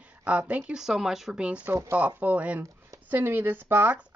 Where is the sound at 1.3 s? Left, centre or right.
Right.